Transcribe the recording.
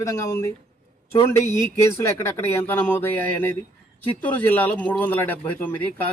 విధంగా ఉంది చూడండి. ఈ కేసులు ఎక్కడెక్కడ ఎంత నమోదయ్యాయి అనేది చిత్తూరు జిల్లాలో 379,